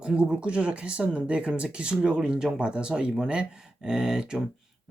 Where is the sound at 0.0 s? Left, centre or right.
Centre.